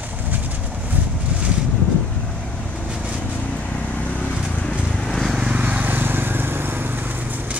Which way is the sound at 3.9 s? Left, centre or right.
Left.